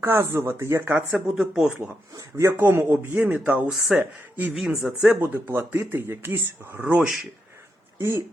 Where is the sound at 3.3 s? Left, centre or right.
Right.